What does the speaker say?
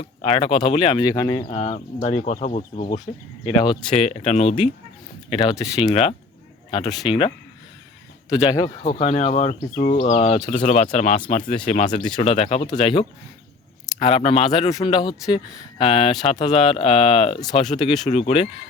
আর একটা কথা বলি, আমি যেখানে দাঁড়িয়ে কথা বলছি বসে, এটা হচ্ছে একটা নদী, এটা হচ্ছে সিংড়া, নাটোর সিংড়া। তো যাই হোক, ওখানে আবার কিছু ছোটো ছোটো বাচ্চারা মাছ মারতেছে, সেই মাছের দৃশ্যটা দেখাবো। তো যাই হোক, আর আপনার মাঝারি রসুনটা হচ্ছে ৭,৬০০ থেকে শুরু করে।